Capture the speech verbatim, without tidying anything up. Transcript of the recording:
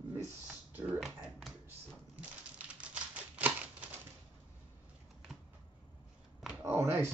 Mister Anderson. Oh, nice.